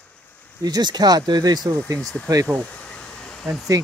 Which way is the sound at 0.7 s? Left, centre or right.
Right.